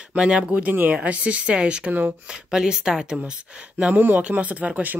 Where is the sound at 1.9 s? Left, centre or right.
Right.